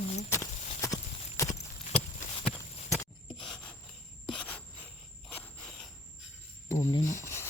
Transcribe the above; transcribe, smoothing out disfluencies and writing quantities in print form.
ตูมนี่เนาะ